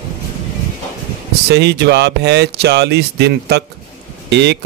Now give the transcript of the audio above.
सही जवाब है 40 दिन तक। एक।